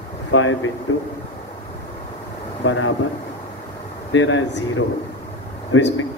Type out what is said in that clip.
5 into बराबर दे रहा है 0। अब इसमें।